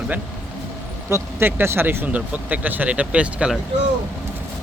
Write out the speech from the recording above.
পারবেন। প্রত্যেকটা শাড়ি সুন্দর, প্রত্যেকটা শাড়ি। এটা পেস্ট কালার।